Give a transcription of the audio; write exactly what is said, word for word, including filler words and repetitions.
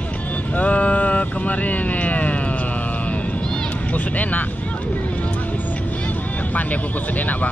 Eh, kemarin eh, kusut enak. Gak pandai aku kusut enak, Bang.